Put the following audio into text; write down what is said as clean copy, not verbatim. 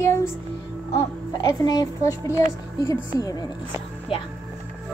Videos, for FNAF plush videos, you could see him in it. So, yeah.